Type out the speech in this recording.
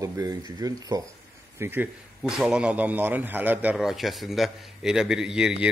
Bugünkü gün çox. Çünki quş alan adamların hələ dərrakəsində elə bir yer.